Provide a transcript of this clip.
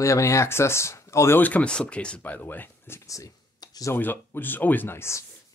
They have any access? Oh, they always come in slipcases, by the way, as you can see, which is always nice.